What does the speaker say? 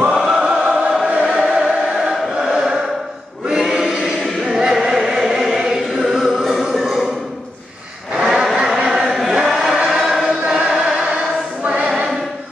Whatever we may do, and at last when